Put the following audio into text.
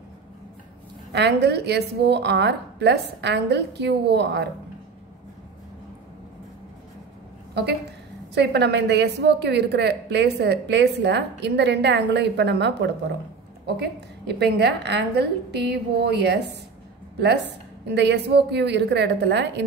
Angle SOR plus angle QOR. Okay, so இப்போ நம்ம இந்த SOQ இருக்கிற பிளேஸில் இந்த ரெண்டு ஆங்கிளும் இப்போ நம்ம போட போகிறோம். ஓகே, இப்போ இங்கே angle TOS plus இந்த SOQ இருக்கிற இடத்துல.